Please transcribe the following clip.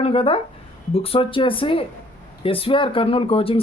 కదా, బుక్స్ వచ్చేసి SVR Kurnool coaching.